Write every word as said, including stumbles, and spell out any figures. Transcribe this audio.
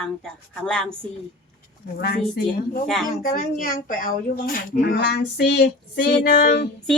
างจ้ะข้างล่างสี่ ข้างล่างสี่ จ้ะ ลงพิมพ์กำลังย่างไปเอาอยู่บางหัน ข้างล่างสี่สี่หนึ่ง สี่